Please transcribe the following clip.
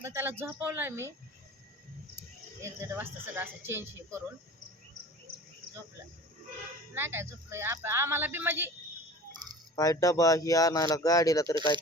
त्याला झोपवलाय मी 1-1.5 वाजता सगळं असं चेंज हे करून झोपलं. नाही काय झोपलं आम्हाला बी म्हणजे. काय डबा ही आणायला गाडीला तरी काय.